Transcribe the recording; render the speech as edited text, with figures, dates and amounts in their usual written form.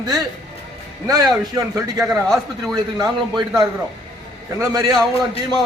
வந்து என்ன விஷயம்னு சொல்லிட்டு கேட்குறாங்க. ஆஸ்பத்திரி ஊழியத்துக்கு நாங்களும் போயிட்டு தான் இருக்கிறோம். எங்களை மாதிரியே அவங்களும் டீமாக.